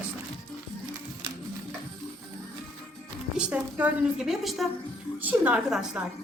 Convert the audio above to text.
İşte gördüğünüz gibi yapıştı. Şimdi arkadaşlar.